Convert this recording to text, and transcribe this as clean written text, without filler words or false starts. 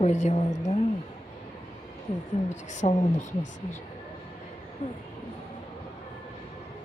Делают, да, в каких-нибудь салонах массажа.